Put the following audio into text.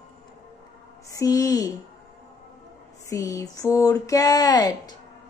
C. C for cat.